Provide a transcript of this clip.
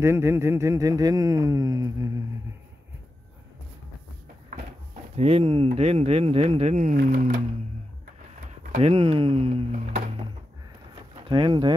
Din din din din din din. Din din din din din. Din. Din.